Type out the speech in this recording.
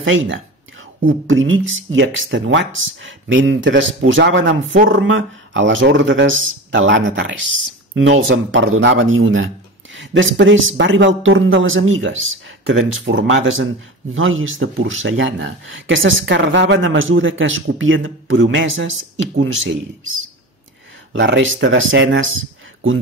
Feina, oprimits i extenuats, mentre es posaven en forma a les ordres de l'Anna Tarrés. No els en perdonava ni una. Després va arribar el torn de les amigues, transformades en noies de porcellana, que s'escardaven a mesura que escopien promeses i consells. La resta d'escenes.